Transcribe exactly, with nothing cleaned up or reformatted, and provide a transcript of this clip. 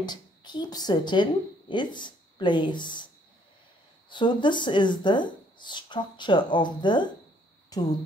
Keeps it in its place. So this is the structure of the tooth.